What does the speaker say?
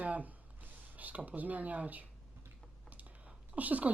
Wszystko pozmieniać. No wszystko.